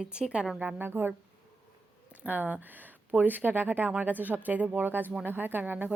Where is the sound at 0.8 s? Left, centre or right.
Right.